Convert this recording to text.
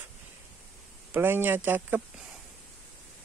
Planknya cakep.